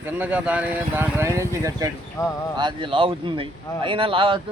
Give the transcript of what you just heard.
చిన్నగా దాని డ్రైనేజీ కట్టాడు, అది లాగుతుంది. అయినా లాగుతుంది.